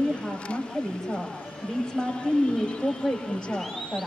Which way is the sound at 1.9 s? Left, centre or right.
Left.